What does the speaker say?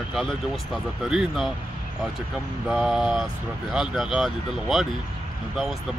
کالج اوس تازه ترین چې کوم دا صورتحال دی هغه لیدل غواړي، نو دا اوس د.